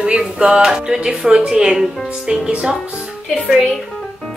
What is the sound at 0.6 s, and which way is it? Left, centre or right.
Music, centre.